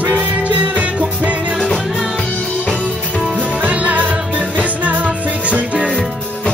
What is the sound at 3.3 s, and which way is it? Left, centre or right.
Music, right.